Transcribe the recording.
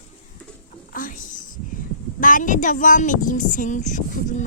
Ay. Ben de devam edeyim senin çukuruna.